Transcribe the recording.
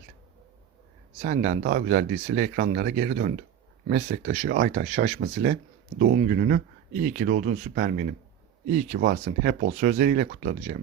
Senden Daha Güzel dizisiyle ekranlara geri döndü. Meslektaşı Aytaç Şaşmaz ile doğum gününü "İyi ki doğdun süpermenim, iyi ki varsın hep ol" sözleriyle kutladı Cemre.